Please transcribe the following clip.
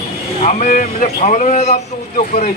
आम्ही म्हणजे फावल्या वेळात आमचा उद्योग करायचे.